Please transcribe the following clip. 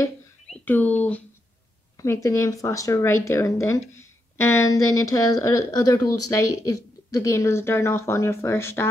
To make the game faster right there and then. And then it has other tools like if the game doesn't turn off on your first tap.